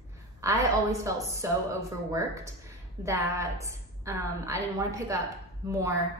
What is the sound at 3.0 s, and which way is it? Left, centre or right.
A woman's voice, centre.